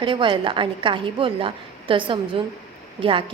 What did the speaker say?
वळला आणि काही बोलला तर समजून घ्या.